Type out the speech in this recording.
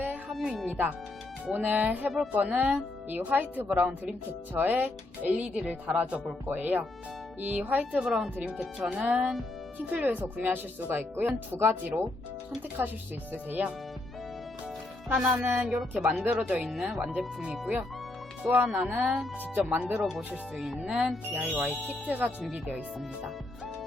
함유입니다. 오늘 해볼 거는 이 화이트 브라운 드림캐쳐에 LED를 달아줘 볼 거예요. 이 화이트 브라운 드림캐쳐는 팅클류에서 구매하실 수가 있고요. 두 가지로 선택하실 수 있으세요. 하나는 이렇게 만들어져 있는 완제품이고요. 또 하나는 직접 만들어 보실 수 있는 DIY 키트가 준비되어 있습니다.